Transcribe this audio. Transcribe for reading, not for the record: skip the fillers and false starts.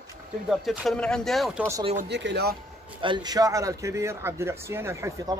تقدر تدخل من عنده وتوصل يوديك إلى الشاعر الكبير عبد الحسين الحلفي. طبعا.